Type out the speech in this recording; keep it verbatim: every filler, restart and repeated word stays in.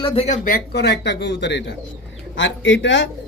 থেকে ব্যাক করা একটা কবুতর এটা। আর এটা।